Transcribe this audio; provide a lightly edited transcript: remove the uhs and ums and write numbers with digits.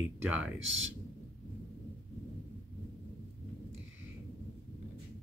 Dies.